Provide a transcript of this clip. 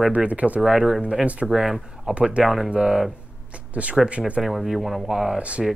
Redbeard the Kilted Rider, and the Instagram I'll put down in the description if any of you want to see it.